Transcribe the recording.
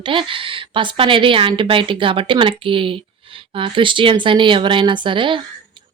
అంటే పసుపు అనేది యాంటీబయాటిక్ కాబట్టి మనకి క్రిస్టియన్స్ అని ఎవరైనా సరే.